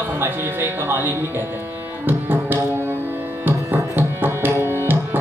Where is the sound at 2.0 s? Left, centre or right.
Right.